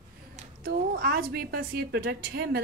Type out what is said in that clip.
तो आज मेरे पास ये प्रोडक्ट है।